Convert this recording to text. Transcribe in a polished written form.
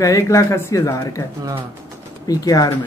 1,80,000 का है। हाँ। PKR में।